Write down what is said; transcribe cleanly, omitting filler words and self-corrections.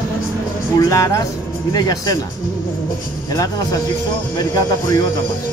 Πουλάρας είναι για σένα. Ελάτε να σας δείξω μερικά από τα προϊόντα μας.